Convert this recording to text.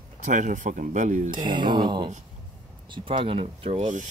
Tight her fucking belly is. She got no wrinkles. She's probably gonna throw up if